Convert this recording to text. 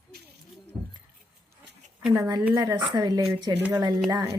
കണ്ടോ, നല്ല രസമില്ലേ ഈ ചെടികളെല്ലാം.